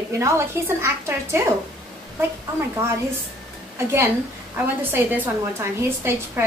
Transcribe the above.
You know, like he's an actor too. Like, oh my god, he's, again, I want to say this one more time. His stage